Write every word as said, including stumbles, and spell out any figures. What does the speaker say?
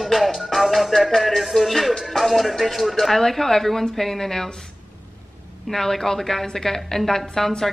Want? I want that patty for me. I want a bitch with the I like how everyone's painting their nails now, like all the guys, like I, and that sounds sarcastic.